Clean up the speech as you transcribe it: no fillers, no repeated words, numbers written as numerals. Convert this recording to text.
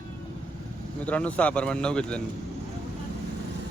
मित्रांनो, 6 प्रमाणे 9 घेतले त्यांनी.